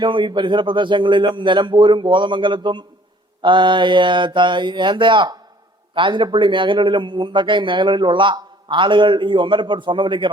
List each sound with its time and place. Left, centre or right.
0.0 s speech: right
5.9 s a man's voice: right